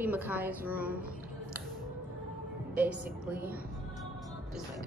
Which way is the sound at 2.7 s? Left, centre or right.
Centre.